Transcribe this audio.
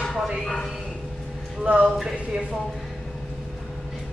Body low, bit fearful.